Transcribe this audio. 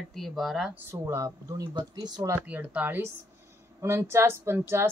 तीये 12, 16 दूनी 32, 16 तीये 48, 49, 50।